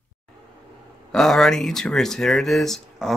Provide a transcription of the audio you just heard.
Alrighty, YouTubers, here it is.